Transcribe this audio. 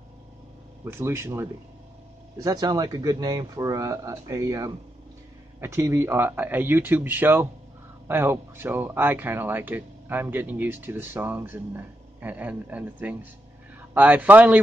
with Lucian Libby. Does that sound like a good name for a TV, a YouTube show? I hope so. I kind of like it. I'm getting used to the songs and the things. I finally